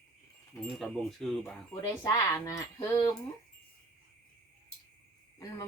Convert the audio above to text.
บ่มีการบ่งชื่อบ่า ผู้ได้ซ่านะเฮิม มัน